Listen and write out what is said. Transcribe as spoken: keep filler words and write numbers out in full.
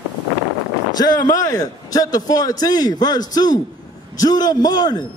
Jeremiah chapter fourteen, verse two. Judah mourneth.